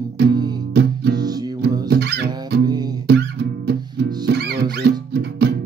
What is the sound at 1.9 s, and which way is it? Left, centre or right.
Music, right.